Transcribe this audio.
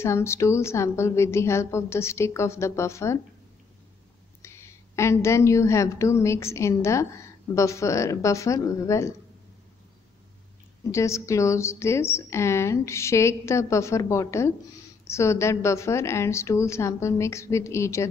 Some stool sample with the help of the stick of the buffer, and then you have to mix in the buffer well. Just close this and shake the buffer bottle so that buffer and stool sample mix with each other.